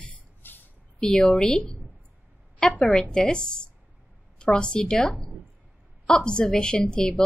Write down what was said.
Theory, apparatus, procedure, observation table.